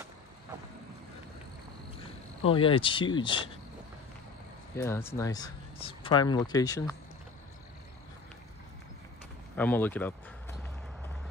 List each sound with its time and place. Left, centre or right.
2.0 s speech: centre
4.7 s speech: centre
9.6 s speech: centre